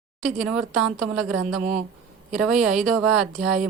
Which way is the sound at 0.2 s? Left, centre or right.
Centre.